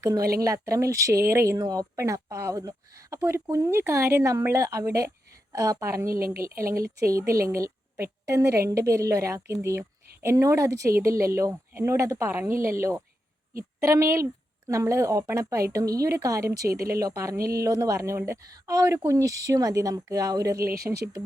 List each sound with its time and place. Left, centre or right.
0.0 s a woman's voice: right
2.0 s a woman's voice: right